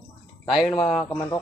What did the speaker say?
Tayo mga kamanok.